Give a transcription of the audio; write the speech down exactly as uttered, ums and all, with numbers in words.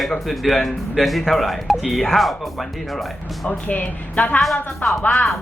ก็คือเดือนเดือนที่เท่าไหร่几号ก็วันที่เท่าไหร่ โอเค แล้วถ้าเราจะตอบว่า